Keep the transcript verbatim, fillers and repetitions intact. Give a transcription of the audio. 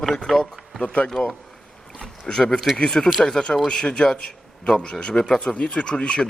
Dobry krok do tego, żeby w tych instytucjach zaczęło się dziać dobrze, żeby pracownicy czuli się